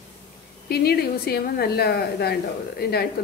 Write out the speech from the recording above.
പിന്നീട് യൂസ് ചെയ്യുമ്പോൾ നല്ല ഇതായിട്ടുണ്ടാവും, ഇതിന്റെ അഴുക്ക്.